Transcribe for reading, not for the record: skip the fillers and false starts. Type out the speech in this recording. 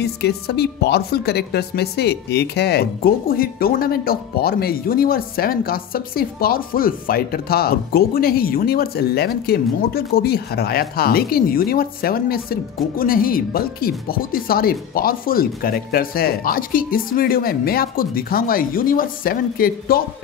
के सभी powerful characters में से एक है। और Goku he tournament of power में यूनिवर्स 7 का सबसे पावरफुल फाइटर था और गोकू ने ही यूनिवर्स 11 के मॉर्टल को भी हराया था। लेकिन यूनिवर्स 7 में सिर्फ गोकू नहीं बल्कि बहुत ही सारे पावरफुल कैरेक्टर्स है। तो आज की इस वीडियो में मैं आपको दिखाऊंगा यूनिवर्स 7 के टॉप